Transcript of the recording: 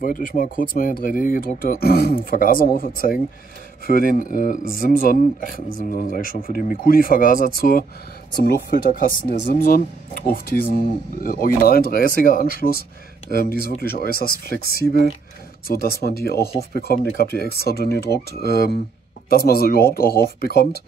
Wollte ich mal kurz meine 3D gedruckte Vergaser mal zeigen für den Simson, ach Simson sage ich schon, für den Mikuni-Vergaser zum Luftfilterkasten der Simson auf diesen originalen 30er Anschluss. Die ist wirklich äußerst flexibel, so dass man die auch raufbekommt. Ich habe die extra dünn gedruckt, dass man sie überhaupt auch raufbekommt.